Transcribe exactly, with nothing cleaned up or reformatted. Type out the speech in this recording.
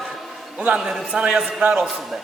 Ulan dedim sana yazıklar olsun be.